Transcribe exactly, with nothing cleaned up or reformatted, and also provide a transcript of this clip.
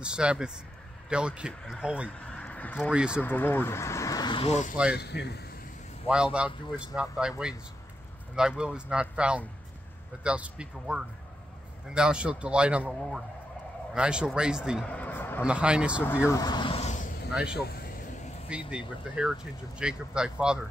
The Sabbath delicate and holy, the glory is of the Lord, and glorifieth him, while thou doest not thy ways, and thy will is not found, that thou speak a word. Then thou shalt delight on the Lord, and I shall raise thee on the highness of the earth, and I shall feed thee with the heritage of Jacob thy father.